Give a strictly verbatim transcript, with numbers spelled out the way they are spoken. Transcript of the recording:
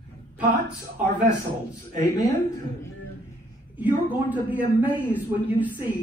Pots are vessels. Amen? You're going to be amazed when you see.